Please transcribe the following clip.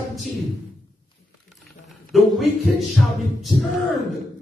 17. The wicked shall be turned.